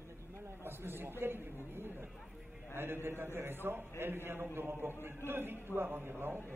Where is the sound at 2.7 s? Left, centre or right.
Right.